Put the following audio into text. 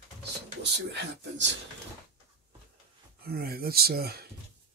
So we'll see what happens. All right, let's.